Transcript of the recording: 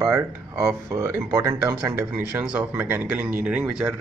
Part of important terms and definitions of mechanical engineering which are